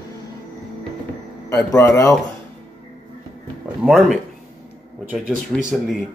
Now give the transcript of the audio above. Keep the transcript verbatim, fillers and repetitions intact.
I brought out my marmot, which I just recently